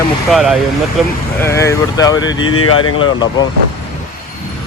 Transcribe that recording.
മുക്കാലായി. എന്നിട്ടും ഇവിടുത്തെ ആ ഒരു രീതി കാര്യങ്ങളൊക്കെ ഉണ്ട്. അപ്പം.